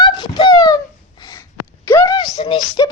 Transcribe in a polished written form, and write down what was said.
Yaptım. Görürsün işte.